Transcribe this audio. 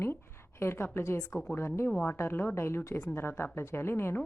హెయిర్కి అప్లై చేసుకోకూడదండి, వాటర్లో డైల్యూట్ చేసిన తర్వాత అప్లై చేయాలి. నేను.